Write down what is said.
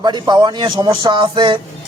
বাড়ি পাওয়া নিয়ে সমস্যা আছে।